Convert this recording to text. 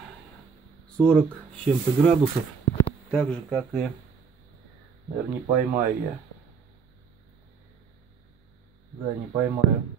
40 с чем-то градусов. Так же, как и, наверное, не поймаю я. Да, не поймаю.